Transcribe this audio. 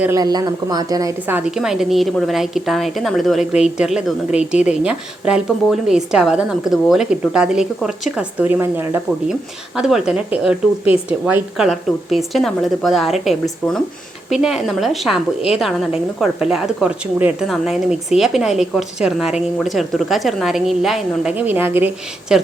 എല്ലാം നമുക്ക് മാറ്റാനായിട്ട് സാധിക്കും. അതിന്റെ നീര് മുഴുവനായി കിട്ടാനായിട്ട് നമ്മളിതുപോലെ ഗ്രേറ്ററിൽ ഇതൊന്ന് ഗ്രേറ്റ് ചെയ്ത് കഴിഞ്ഞാൽ ഒരല്പം പോലും വേസ്റ്റ് ആവാതെ നമുക്കിതുപോലെ കിട്ടും. അതിലേക്ക് കുറച്ച് കസ്തൂരി മഞ്ഞളുടെ പൊടിയും അതുപോലെ തന്നെ tooth paste, white colour tooth paste നമ്മളിതിപ്പോൾ അത് അര ടേബിൾ സ്പൂണും പിന്നെ നമ്മൾ ഷാമ്പു ഏതാണെന്നുണ്ടെങ്കിലും കുഴപ്പമില്ല, അത് കുറച്ചും കൂടി എടുത്ത് നന്നായി ഒന്ന് മിക്സ് ചെയ്യുക. പിന്നെ അതിലേക്ക് കുറച്ച് ചെറുനാരങ്ങയും കൂടെ ചേർത്ത് കൊടുക്കുക. ചെറുനാരങ്ങ ഇല്ല എന്നുണ്ടെങ്കിൽ വിനാഗിരി ചേർത്ത്.